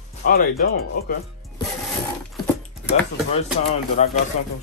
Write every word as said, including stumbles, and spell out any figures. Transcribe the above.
Oh, they don't. Okay. That's the first time that I got something.